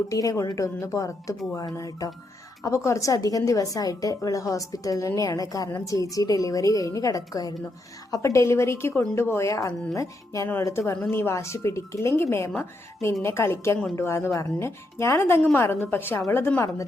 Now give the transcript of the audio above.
കുട്ടീനെ കൊണ്ടിട്ടൊന്ന് പുറത്ത് പോവാണ് കേട്ടോ. അപ്പോൾ കുറച്ചധികം ദിവസമായിട്ട് ഇവള് ഹോസ്പിറ്റലിൽ തന്നെയാണ്. കാരണം ചേച്ചി ഡെലിവറി കഴിഞ്ഞ് കിടക്കുമായിരുന്നു. അപ്പോൾ ഡെലിവറിക്ക് കൊണ്ടുപോയ അന്ന് ഞാൻ അവളടുത്ത് പറഞ്ഞു, നീ വാശി പിടിക്കില്ലെങ്കിൽ മേമ നിന്നെ കളിക്കാൻ കൊണ്ടുപോകാന്ന് പറഞ്ഞ്. ഞാനതങ്ങ് മറന്നു. പക്ഷെ അവളത് മറന്നിട്ടില്ല.